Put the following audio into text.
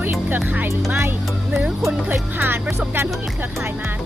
กิจเครือข่ายหรือไม่ หรือคุณเคยผ่านประสบการณ์ธุรกิจเครือข่ายมา